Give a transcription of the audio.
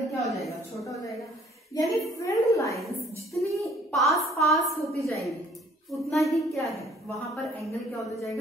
क्या हो जाएगा, छोटा हो जाएगा। यानी फील्ड लाइंस जितनी पास पास होती जाएंगी उतना ही क्या है वहां पर एंगल क्या होता जाएगा।